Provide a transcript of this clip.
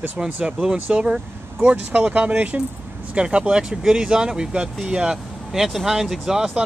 This one's blue and silver. Gorgeous color combination. It's got a couple extra goodies on it. We've got the Vance and Hines exhaust on.